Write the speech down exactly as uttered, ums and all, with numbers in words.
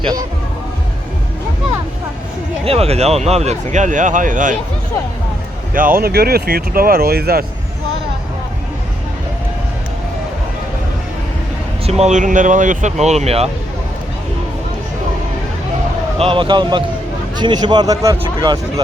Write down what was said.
Gel. Ne kadarmış bak şu fiyatı? Niye bakacağım oğlum, ne yapacaksın? Gel ya, hayır hayır. Fiyatını söyle bari. Ya onu görüyorsun, YouTube'da var, o izlersin. Var. Çin malı ürünleri bana gösterme oğlum ya. Aa bakalım bak. Çin işi bardaklar çıktı karşımıza.